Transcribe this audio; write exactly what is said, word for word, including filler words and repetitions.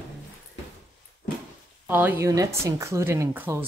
All units include an enclosed